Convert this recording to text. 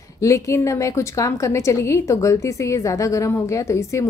लेकिन मैं कुछ काम करने चली गई तो गलती से ये ज़्यादा गर्म हो गया, तो इसे।